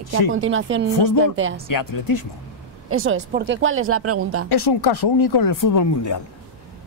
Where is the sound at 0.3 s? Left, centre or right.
Right.